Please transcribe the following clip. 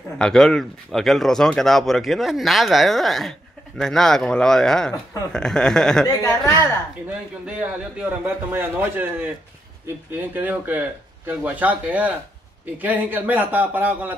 Aquel rozón que andaba por aquí no es nada, ¿eh? No es nada como la va a dejar. Desgarrada. Y no es que un día salió tío Remberto a medianoche y dicen que dijo que el guachaque era. Y que dicen que el Mela estaba parado con la